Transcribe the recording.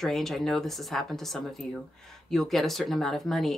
Strange. I know this has happened to some of you. You'll get a certain amount of money.